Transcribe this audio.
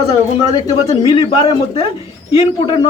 যাবে। বন্ধুরা দেখতে পাচ্ছেন মিলি বারের মধ্যে ইনপুটের।